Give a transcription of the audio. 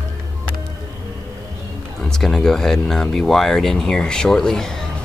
It's gonna go ahead and be wired in here shortly.